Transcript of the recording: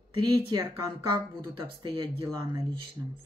Третий аркан. Как будут обстоять дела на личном